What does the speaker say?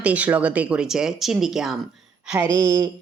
ശ്ലോകത്തെക്കുറിച്ച് ചിന്തിക്കാം. ഹരേ.